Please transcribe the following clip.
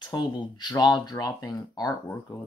Total jaw-dropping artwork over